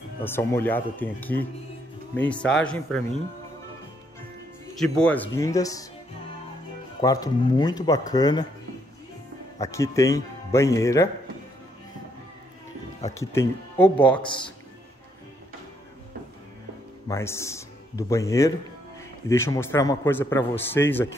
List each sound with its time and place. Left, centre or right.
0.2 s a man's voice: centre
4.7 s a man's voice: centre
7.0 s a man's voice: centre
9.6 s a man's voice: centre
13.1 s a man's voice: centre
14.2 s a man's voice: centre
17.1 s a man's voice: centre